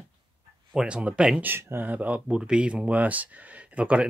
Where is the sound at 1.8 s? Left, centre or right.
Right.